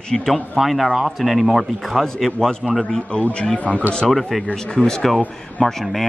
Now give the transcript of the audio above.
You don't find that often anymore because it was one of the OG Funko Soda figures. Kuzco, Martian